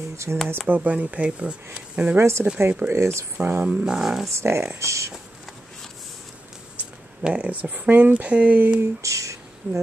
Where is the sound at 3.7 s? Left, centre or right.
Centre.